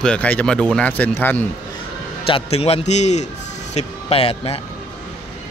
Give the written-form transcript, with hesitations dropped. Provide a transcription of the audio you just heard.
เผื่อใครจะมาดูนะเซ็นทรัล จัดถึงวันที่ 18 นะ